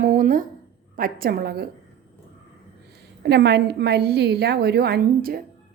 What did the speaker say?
3 പച്ചമുളക്, പിന്നെ മല്ലിയില ഒരു 5.